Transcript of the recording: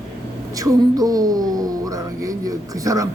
청도라는 게 이제 그 사람.